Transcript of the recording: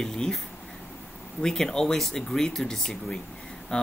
Belief, we can always agree to disagree.